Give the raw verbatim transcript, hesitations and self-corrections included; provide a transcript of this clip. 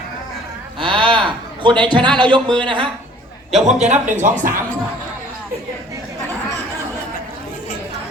อ่าคนไหนชนะแล้วยกมือนะฮะ เดี๋ยวผมจะนับหนึ่งสองสาม